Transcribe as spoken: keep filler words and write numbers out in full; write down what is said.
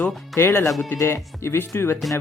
ಹೇಳಲಾಗುತ್ತಿದೆ. ಇವಿಷ್ಟು ಇವತ್ತಿನ.